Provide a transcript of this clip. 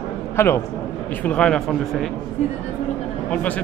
Hallo, ich bin Rainer von Buffet. Und was ihr